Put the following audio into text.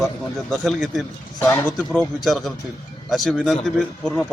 म्हणजे दखल घेतील, सहानुभूतीपूर्वक विचार करतील अशी विनंती मी पूर्ण.